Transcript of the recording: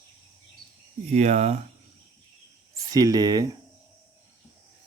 Ya, sili.